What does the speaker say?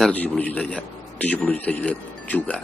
70 juta juga.